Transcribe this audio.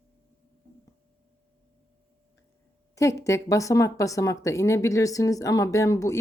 Tek tek basamak basamak da inebilirsiniz ama ben bu